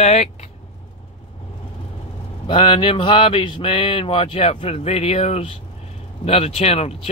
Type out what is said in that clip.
Back. Buying them hobbies, man. Watch out for the videos. Another channel to check.